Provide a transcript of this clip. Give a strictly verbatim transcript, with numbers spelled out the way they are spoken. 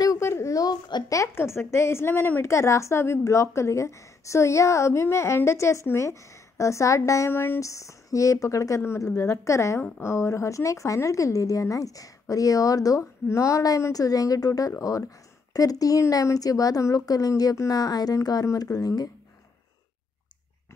ऊपर लोग अटैक कर सकते हैं, इसलिए मैंने मिड का रास्ता अभी ब्लॉक कर लिया। सो या अभी मैं एंडर चेस्ट में सात डायमंड्स ये पकड़ कर मतलब रख कर आया हूँ और हर्ष ने एक फाइनल के ले लिया, नाइस। और ये और दो नौ डायमंड्स हो जाएंगे टोटल। और फिर तीन डायमंड्स के बाद हम लोग कर लेंगे अपना आयरन का आर्मर कर लेंगे।